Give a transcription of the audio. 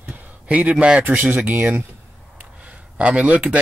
Heated mattresses again. I mean, look at the